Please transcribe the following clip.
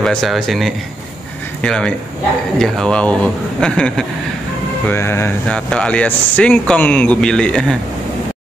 Bahasa sini. Ya lah, Mi. Jawau. Wah, atau alias singkong gumbili.